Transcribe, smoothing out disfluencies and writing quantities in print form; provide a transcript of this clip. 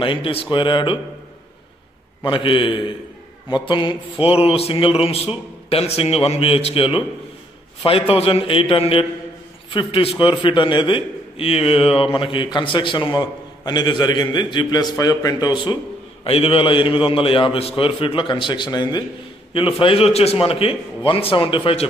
90 square yard మనకి మొత్తం 4 single rooms, 10 single 1 BHKలు, 5850 square feet అనేది ఈ మనకి కన్స్ట్రక్షన్ అనేది జరిగింది. G+5 pent house 5850 square ఫీట్లో construction అయింది. వీళ్ళు ప్రైస్ వచ్చేసి మనకి 175.